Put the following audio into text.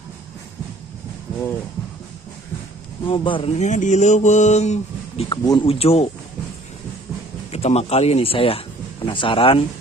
Oh. Nobarnya di leuweung, di kebun Ujo. Pertama kali ini saya penasaran.